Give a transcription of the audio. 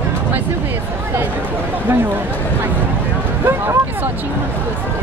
Mas eu ganhei essa série? Ganhou. Ganhou, porque só tinha umas duas.